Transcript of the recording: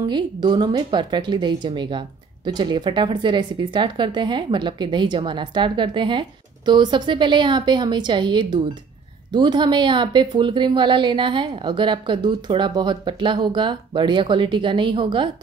दोनों में परफेक्टली दही जमेगा। तो चलिए फटाफट से रेसिपी स्टार्ट करते हैं, मतलब कि दही जमाना स्टार्ट करते हैं। तो सबसे पहले यहाँ पे हमें चाहिए दूध। दूध हमें यहाँ पे फुल क्रीम वाला लेना है। अगर आपका दूध थोड़ा बहुत पतला होगा, बढ़िया क्वालिटी का नहीं होगा,